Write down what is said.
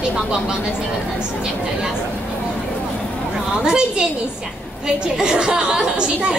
地方逛逛，但是因为可能时间比较压缩。好，那推荐一下。推荐一下，好，期待。